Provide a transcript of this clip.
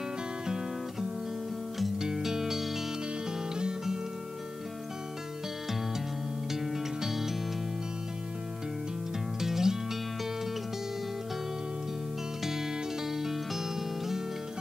(no speech)